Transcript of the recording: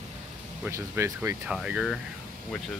which is basically tiger, which is